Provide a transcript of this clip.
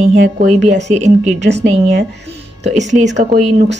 है, कोई भी ऐसे इंग्रेडिएंट्स नहीं है, तो इसलिए इसका कोई नुकसान।